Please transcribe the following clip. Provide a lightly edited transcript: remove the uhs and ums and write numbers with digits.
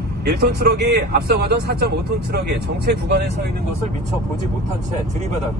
1톤 트럭이 앞서가던 4.5톤 트럭이 정체 구간에 서 있는 것을 미처 보지 못한 채 들이받았고.